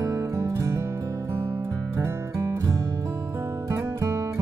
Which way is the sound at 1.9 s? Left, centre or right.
Right.